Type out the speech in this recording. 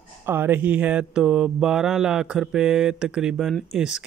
आ रही है। तो 12 लाख रुपए तकरीबन। इस।